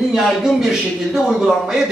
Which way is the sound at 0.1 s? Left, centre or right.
Centre.